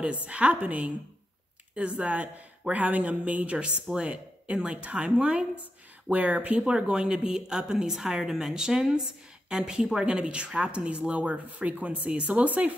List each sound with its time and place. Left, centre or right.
0.0 s speech: right
6.6 s a woman's voice: centre